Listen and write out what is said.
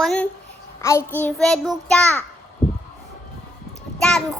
น ไอจี เฟซบุ๊กจ้า จ้าเป็น